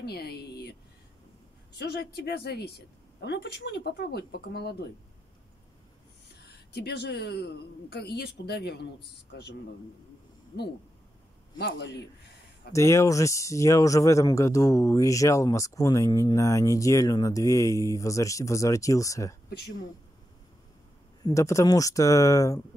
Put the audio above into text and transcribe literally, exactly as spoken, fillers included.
И все же от тебя зависит. А ну почему не попробовать, пока молодой? Тебе же есть куда вернуться, скажем, ну, мало ли. А так? Да я уже, я уже в этом году уезжал в Москву на, на неделю, на две и возвратился. Почему? Да потому что.